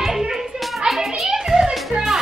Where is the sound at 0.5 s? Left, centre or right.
Centre.